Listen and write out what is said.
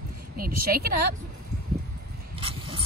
You need to shake it up.